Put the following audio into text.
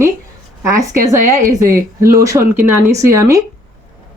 আজকে যাইয়া এই যে লোশন কিনে আনিছি আমি।